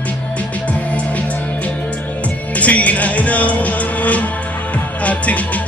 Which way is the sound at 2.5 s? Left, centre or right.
Left.